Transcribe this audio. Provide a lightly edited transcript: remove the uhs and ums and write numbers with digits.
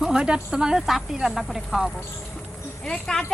ওইটা তোমাকে চাটনি রান্না করে খাওয়াবো। এটা।